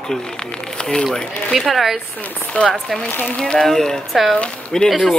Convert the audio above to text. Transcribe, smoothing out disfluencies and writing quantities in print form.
Anyway. We've had ours since the last time we came here though. Yeah. So we need a new